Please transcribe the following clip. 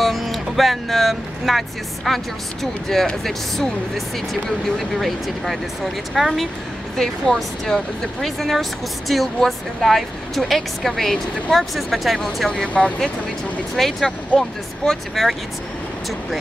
When Nazis understood that soon the city will be liberated by the Soviet army, they forced the prisoners who still was alive to excavate the corpses, but I will tell you about that a little bit later on the spot where it took place.